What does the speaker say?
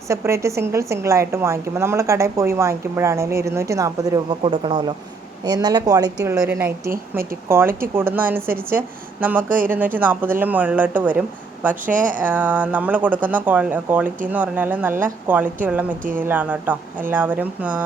Separate single സിംഗിളായിട്ട് വാങ്ങിക്കുമ്പോൾ, നമ്മൾ കടയിൽ പോയി വാങ്ങിക്കുമ്പോഴാണെങ്കിലും 240 രൂപ കൊടുക്കണമല്ലോ. നല്ല ക്വാളിറ്റി ഉള്ളൊരു നൈറ്റി ക്വാളിറ്റി കൂടുന്നതനുസരിച്ച് നമുക്ക് 240-ലും മുകളിലോട്ട് വരും. പക്ഷേ നമ്മൾ കൊടുക്കുന്ന ക്വാളിറ്റി എന്ന് പറഞ്ഞാൽ നല്ല ക്വാളിറ്റിയുള്ള മെറ്റീരിയലാണ് കേട്ടോ. എല്ലാവരും.